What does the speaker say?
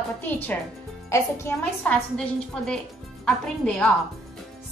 Com a teacher. Essa aqui é mais fácil da gente poder aprender, ó.